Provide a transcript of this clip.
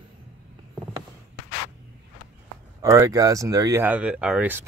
Alright guys, and there you have it. I already